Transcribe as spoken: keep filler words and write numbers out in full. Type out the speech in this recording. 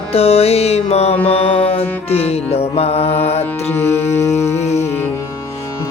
তৈ মম তিল মাতৃ।